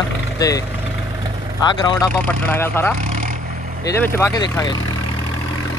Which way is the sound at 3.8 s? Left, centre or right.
Centre.